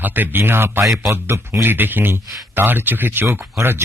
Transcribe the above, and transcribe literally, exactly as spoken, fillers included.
হাতে বিনা পায়ে পদ্ম ফুলি দেখিনি, তার চোখে চোখ ভরা।